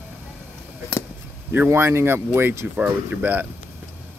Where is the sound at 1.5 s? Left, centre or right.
Right.